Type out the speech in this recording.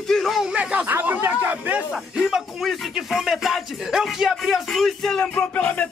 Virou um Megazord. Abriu minha cabeça, rima com isso que foi metade. Eu que abri a sua e cê lembrou pela metade.